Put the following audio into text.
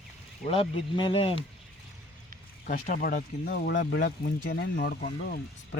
ಹುಳ ಬಿದ್ದ ಮೇಲೆ ಕಷ್ಟಪಡೋದ್ಕಿಂತ ಹುಳ ಬೀಳೋಕ್ಕೆ ಮುಂಚೆನೇ ನೋಡಿಕೊಂಡು ಸ್ಪ್ರೇ.